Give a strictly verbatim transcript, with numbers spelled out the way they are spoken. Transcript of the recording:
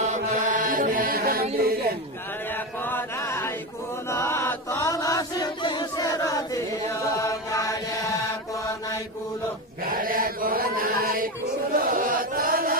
गाड्याको नाइ कुलो तल।